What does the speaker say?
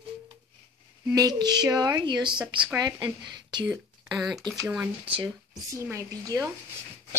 Make sure you subscribe and to if you want to see my video.